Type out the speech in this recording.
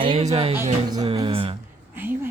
아이고 아이고 아이고. 아이고.